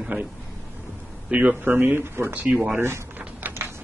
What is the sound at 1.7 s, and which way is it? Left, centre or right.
Speech, right.